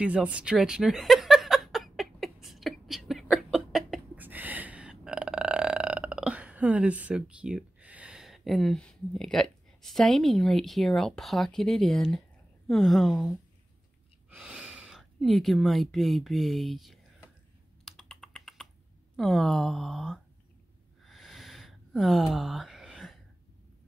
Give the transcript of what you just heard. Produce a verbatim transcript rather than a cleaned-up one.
She's all stretching her, stretching her legs. Oh, that is so cute. And I got Simon right here all pocketed in. Oh, look at my baby. Aw. Aw.